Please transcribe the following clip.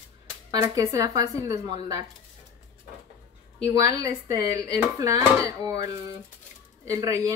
Para que sea fácil desmoldar. Igual el flan o el relleno.